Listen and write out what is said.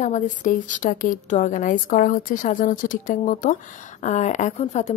আমাদের স্টেজটাকে একটু অর্গানাইজ করা হচ্ছে, সাজানো হচ্ছে ঠিকঠাক মতো। আর এখন ফাতেমা।